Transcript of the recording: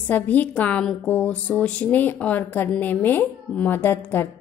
सभी काम को सोचने और करने में मदद करता।